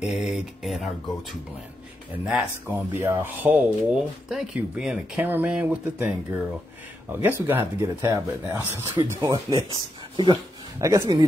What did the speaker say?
Egg, and our go-to blend. And that's gonna be our whole, thank you, being a cameraman with the thing, girl. I guess we're gonna have to get a tablet now since we're doing this. I guess we need